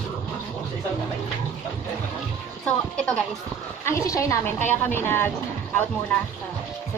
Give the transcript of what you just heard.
So, ito guys, ang isi-share namin, kaya kami nag-out muna sa